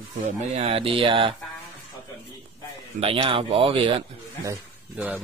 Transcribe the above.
Vừa mới đi đánh võ về bạn. Đây, được.